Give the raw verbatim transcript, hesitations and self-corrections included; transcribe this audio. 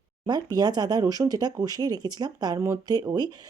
এবার পেঁয়াজ, আদা, রসুন যেটা কষিয়ে রেখেছিলাম তার মধ্যে ওই